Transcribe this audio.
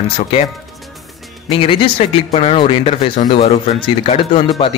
Okay, நீங்கள் register click பண்ண ஒரு இன்டர்ஃபேஸ் வந்து வரும் ஃப்ரெண்ட்ஸ். இதுக்கு அடுத்து வந்து.